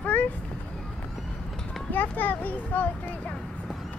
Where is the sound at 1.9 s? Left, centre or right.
Left.